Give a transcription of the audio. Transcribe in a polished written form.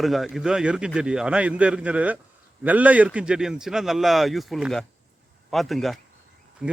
பாருங்க, இதுதான் எருக்கஞ்செடி. ஆனால் இந்த எருக்கஞ்செடி வெள்ளை எருக்கஞ்செடி இருந்துச்சுன்னா நல்லா யூஸ்ஃபுல்லுங்க. பார்த்துங்க.